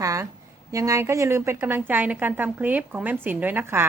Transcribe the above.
ยังไงก็อย่าลืมเป็นกำลังใจในการทำคลิปของแม่มสินด้วยนะคะ